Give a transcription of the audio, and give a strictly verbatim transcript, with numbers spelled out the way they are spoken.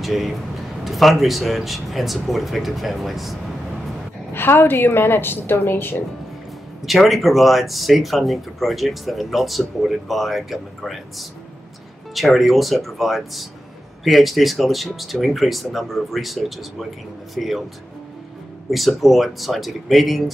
G to fund research and support affected families. How do you manage the donation? The charity provides seed funding for projects that are not supported by government grants. The charity also provides P H D scholarships to increase the number of researchers working in the field. We support scientific meetings,